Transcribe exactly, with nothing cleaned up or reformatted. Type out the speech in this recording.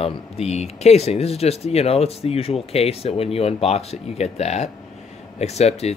Um, the casing. This is just, you know, it's the usual case that when you unbox it, you get that. Except it.